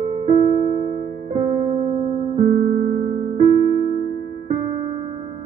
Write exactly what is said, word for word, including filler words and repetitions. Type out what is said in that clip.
(no speech)